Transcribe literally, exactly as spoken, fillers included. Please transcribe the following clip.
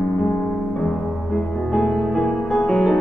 (no speech)